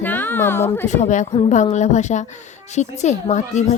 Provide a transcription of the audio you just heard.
না। মাম্মাম তো সবে এখন বাংলা ভাষা শিখছে, মাতৃভাষা।